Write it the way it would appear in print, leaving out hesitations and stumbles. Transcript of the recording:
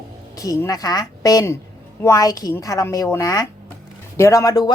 ขิงนะคะ เป็นไวน์ขิงคาราเมลนะ เดี๋ยวเรามาดู